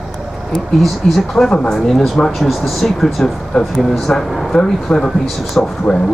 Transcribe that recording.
He's a clever man in as much as the secret of him is that very clever piece of software.